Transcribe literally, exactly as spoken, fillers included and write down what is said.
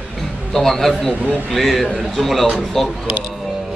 طبعا الف مبروك للزملاء والرفاق.